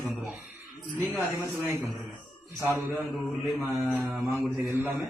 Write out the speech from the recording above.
வந்துருவோம். நீங்களும் அதே மாதிரி சிவகங்கைக்கு வந்துருங்க. சாலூர், அந்த ஊர்லேயே மாங்குடி சைடு எல்லாமே.